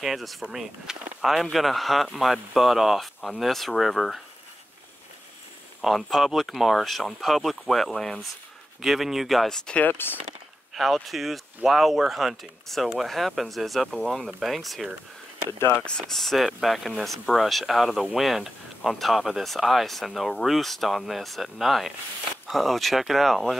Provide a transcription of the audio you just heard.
Kansas for me. I am gonna hunt my butt off on this river, on public marsh, on public wetlands, giving you guys tips, how-tos while we're hunting. So what happens is up along the banks here, the ducks sit back in this brush out of the wind on top of this ice, and they'll roost on this at night. Uh-oh, check it out. Look